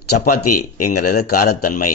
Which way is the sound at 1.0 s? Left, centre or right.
Left.